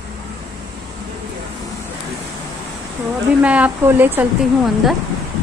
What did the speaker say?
तो अभी मैं आपको ले चलती हूँ अंदर।